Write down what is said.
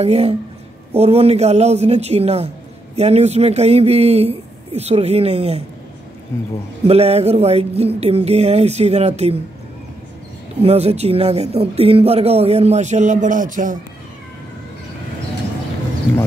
गया और वो निकाला उसने चीना, यानी उसमें कहीं भी सुर्खी नहीं है, ब्लैक और वाइट टिमके हैं इसी तरह थीम, तो मैं उसे चीना कहता हूँ। 3 बार का हो गया और माशाल्लाह बड़ा अच्छा।